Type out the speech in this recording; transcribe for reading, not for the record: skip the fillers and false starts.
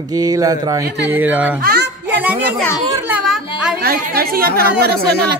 Tranquila, tranquila. Ah, y la niña burla, va. Ay, sí, ya estaba apareciendo la